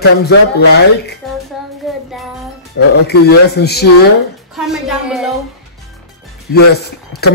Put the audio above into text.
Thumbs up, like. Thumbs up, go down. Okay, yes, and share. Comment down below. Yes.